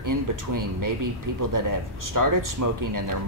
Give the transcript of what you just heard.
In between, maybe people that have started smoking and they're